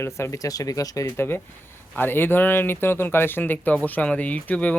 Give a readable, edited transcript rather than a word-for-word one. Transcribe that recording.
Service চার্জটা বিকাশ করে দিতে হবে। আর এই ধরনের নিত্য নতুন কালেকশন দেখতে অবশ্যই আমাদের ইউটিউব এবং